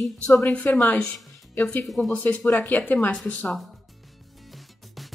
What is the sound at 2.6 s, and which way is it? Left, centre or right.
Speech, left.